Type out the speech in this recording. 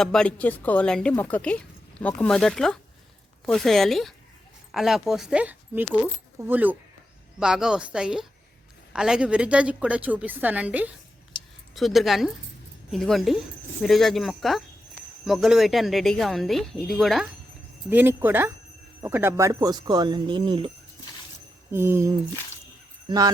డబ్బాడు ఇచ్చేసుకోవాలండి మొక్కకి. మొక్క మొదట్లో పోసేయాలి. అలా పోస్తే మీకు పువ్వులు బాగా వస్తాయి. అలాగే విరజాజికి కూడా చూపిస్తానండి, చూద్దరు కానీ. ఇదిగోండి విరజాజి మొక్క మొగ్గలు వేయటానికి రెడీగా ఉంది. ఇది కూడా దీనికి కూడా ఒక డబ్బాడు పోసుకోవాలండి నీళ్ళు. ఈ.